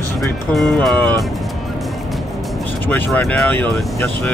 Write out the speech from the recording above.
This has been cool. Situation right now, you know, that yesterday.